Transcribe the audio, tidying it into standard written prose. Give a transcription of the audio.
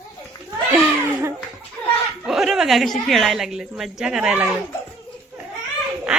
पोरं बघा कशी खेळायला लागलेत, मज्जा करायला लागलेत.